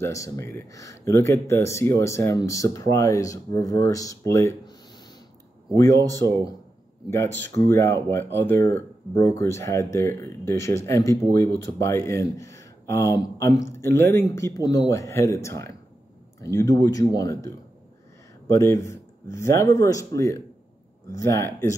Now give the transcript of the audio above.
Decimated. You look at the COSM surprise reverse split. We also got screwed out while other brokers had their shares and people were able to buy in. I'm letting people know ahead of time, and you do what you want to do. But if that reverse split that is